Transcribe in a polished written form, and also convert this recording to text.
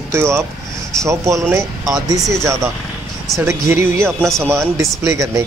सकते हो आप, शॉप वालों ने आधे से ज़्यादा सड़क घेरी हुई है अपना सामान डिस्प्ले करने।